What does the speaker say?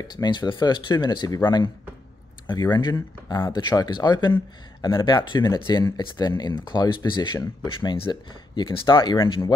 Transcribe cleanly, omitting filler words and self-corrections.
It means for the first 2 minutes of your running of your engine, the choke is open, and then about 2 minutes in, it's then in the closed position, which means that you can start your engine.